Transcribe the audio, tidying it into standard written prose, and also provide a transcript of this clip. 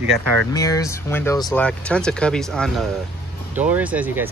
You got powered mirrors, windows locked, tons of cubbies on the doors, as you guys